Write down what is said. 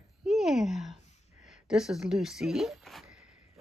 Yeah. This is Lucy.